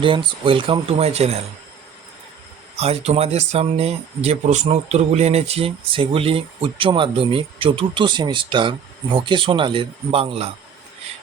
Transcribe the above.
Students, welcome to my channel. আজ তোমাদের সামনে যে প্রশ্ন উত্তরগুলি এনেছি, সেগুলি উচ্চ মাধ্যমিক চতুর্থ সেমিস্টার ভোকেশনালের বাংলা।